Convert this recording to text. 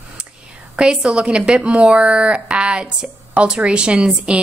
Okay, so looking a bit more at alterations